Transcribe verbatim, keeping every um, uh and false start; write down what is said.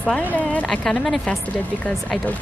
Excited. I kind of manifested it because I told